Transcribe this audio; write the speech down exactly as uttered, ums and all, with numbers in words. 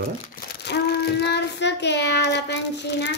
È un orso che ha la pancina.